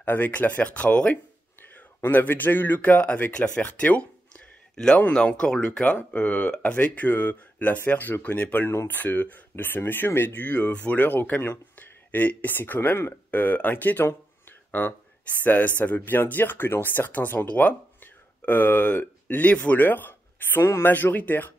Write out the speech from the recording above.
Avec l'affaire Traoré. On avait déjà eu le cas avec l'affaire Théo. Là, on a encore le cas avec l'affaire, je connais pas le nom de ce monsieur, mais du voleur au camion. Et c'est quand même inquiétant. Hein. Ça veut bien dire que dans certains endroits, les voleurs sont majoritaires.